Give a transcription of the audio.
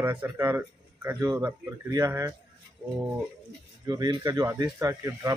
राज्य सरकार का जो प्रक्रिया है, वो जो रेल का जो आदेश था कि ड्राफ्ट।